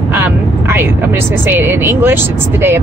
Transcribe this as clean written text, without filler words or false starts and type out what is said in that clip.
I'm just going to say it in English. It's the day of